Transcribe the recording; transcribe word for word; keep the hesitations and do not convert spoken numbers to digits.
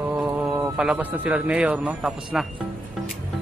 So, palabas na sila Mayor, no? Tapos na.